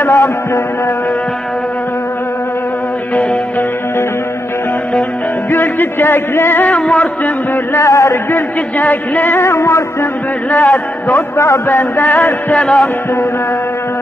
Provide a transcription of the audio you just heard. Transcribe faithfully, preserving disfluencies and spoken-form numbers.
Selam söyle. Gül çiçekli mor sümbüller, gül çiçekli mor sümbüller, dosta benden selam söyle.